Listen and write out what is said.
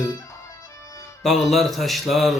Dağlar taşlar.